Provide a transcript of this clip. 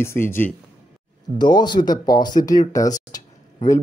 BCG. Those with a positive test will